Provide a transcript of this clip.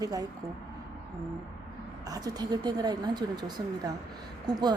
있고 아주 태글태글하게 난초는 좋습니다. 9번.